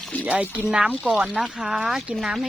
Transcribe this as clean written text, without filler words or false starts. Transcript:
ยายกินน้ำก่อนนะคะ กินน้ำให้